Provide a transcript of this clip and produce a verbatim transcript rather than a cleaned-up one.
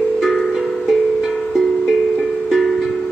(no speech)